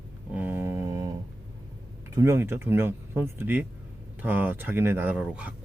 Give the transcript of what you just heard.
두 명이죠. 두 명 선수들이 다 자기네 나라로 갔고.